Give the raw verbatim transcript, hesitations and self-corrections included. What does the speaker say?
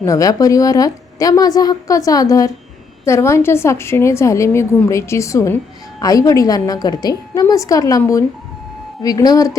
नव्या परिवारात त्या माझा हक्काचा आधार. सर्वांच्या साक्षीने झाले मी घुमडेची सून. आई वडिलांना करते नमस्कार लांबून. विघ्नहर्ते.